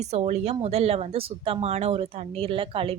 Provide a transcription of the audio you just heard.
சோழியை முதல்ல வந்து சுத்தமான ஒரு தண்ணீரில் கழுவி.